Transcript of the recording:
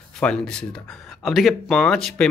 Filing this is the. अब देखिए 5 payment.